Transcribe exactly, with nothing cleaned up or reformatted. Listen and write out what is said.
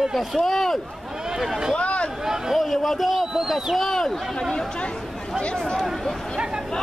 Fue casual. Fue casual. Oye, guatón, fue casual.